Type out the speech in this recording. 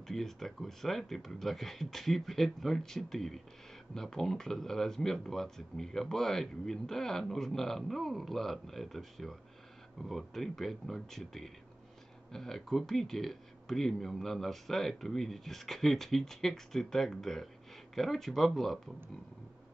Есть такой сайт и предлагает 3504. На полном размер 20 мегабайт, винда нужна, ну ладно, это все. Вот 3504. Купите премиум на наш сайт, увидите скрытый текст и так далее. Короче, бабла.